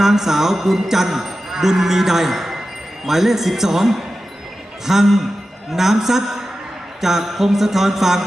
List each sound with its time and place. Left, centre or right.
0.0 s speech: centre
3.1 s mantra: centre